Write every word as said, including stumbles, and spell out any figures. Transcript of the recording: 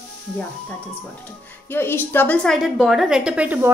Yeah, that is what it is. Here each double-sided border, ரெட்டப்பேட்டு.